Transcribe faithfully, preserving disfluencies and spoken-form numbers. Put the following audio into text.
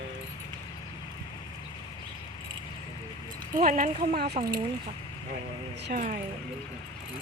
งวดนั้นเข้ามาฝั่งนู้นค่ะ ใช่